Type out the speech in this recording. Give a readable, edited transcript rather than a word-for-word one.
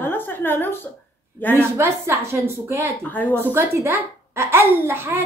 خلاص إحنا هنوصل يعني، مش بس عشان سكاتي، سكاتي ده أقل حاجة.